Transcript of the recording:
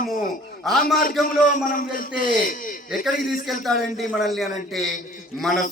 ఆ మార్గంలో మనం వెళ్తే ఎక్కడికి తీసుకెళ్తాడండి మనల్ని అని అంటే మన.